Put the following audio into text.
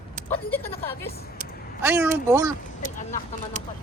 Ba't hindi ka nakagis? Ay, ano, buhol? Ay, anak naman ng.